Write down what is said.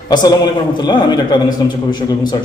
আসসালামু আলাইকুম রহমতুল্লাহ। আমি ডাক্তার আদনান ইসলাম, চক্ষু বিশেষজ্ঞ এবং সার্জন।